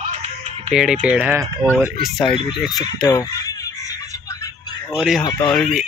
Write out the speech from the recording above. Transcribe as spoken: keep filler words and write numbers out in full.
पेड़ ही पेड़ है। और इस साइड भी देख सकते हो, और यहाँ पर भी।